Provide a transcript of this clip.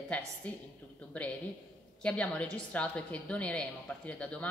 Testi, in tutto brevi, che abbiamo registrato e che doneremo a partire da domani.